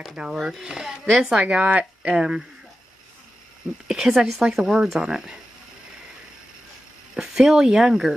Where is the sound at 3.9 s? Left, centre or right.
Centre.